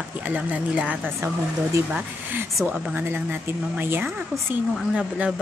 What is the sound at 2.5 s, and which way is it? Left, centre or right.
Speech, centre.